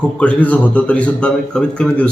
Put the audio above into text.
खूप कठीणच होतं, तरीसुद्धा मी कमीत कमी दिवस.